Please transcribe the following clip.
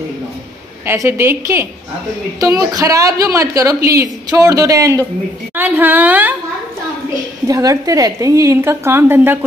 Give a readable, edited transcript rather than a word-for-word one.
ऐसे देख के। हाँ, तो तुम खराब जो मत करो प्लीज, छोड़ दो, रहने दो। हाँ झगड़ते रहते हैं ये, इनका काम धंधा।